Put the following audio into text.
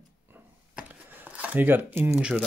He got injured.